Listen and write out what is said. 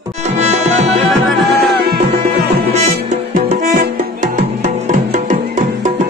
(no speech)